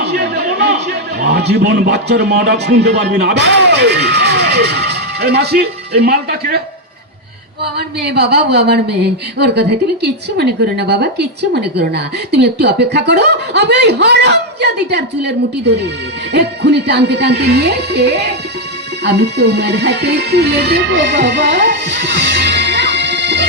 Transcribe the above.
আজীবন বাচ্চার মা ডাক শুনতে পারবি না। আবে! এই মাসি, এই মালটাকে? ও আমার মেয়ে বাবা, ও আমার মেয়ে, ওর কথা তুমি কিচ্ছু মনে করো না বাবা, কিচ্ছু মনে করো না। তুমি একটু অপেক্ষা করো, আমি ওই হারামজাদিটার চুলের মুঠি ধরে এক্ষুনি টানতে টানতে নিয়ে এসে আমি তোমার হাতে তুলে দেবো বাবা।